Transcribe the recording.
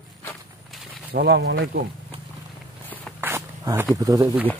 Assalamualaikum. Ah, iki betul itu nggih.